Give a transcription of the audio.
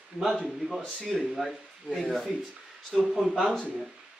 Imagine you've got a ceiling like 80 feet. There's no point bouncing it.